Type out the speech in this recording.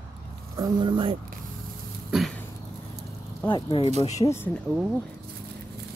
On one of my blackberry bushes, and oh,